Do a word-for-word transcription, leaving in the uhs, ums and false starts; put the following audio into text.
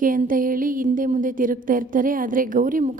ಅಂತ ಹೇಳಿ ಹಿಂದೆ ಮುಂದೆ ತಿರುಗ್ತಾ ಇರ್ತಾರೆ. ಆದರೆ ಗೌರಿ ಮುಖ.